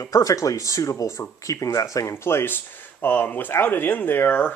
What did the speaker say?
Perfectly suitable for keeping that thing in place. Without it in there,